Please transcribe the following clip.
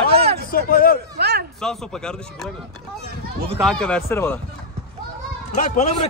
Hayır, sopa yok. Var. Sal sopa kardeşim, bırak onu. Bunu kanka versene bana. Bırak bana bırak.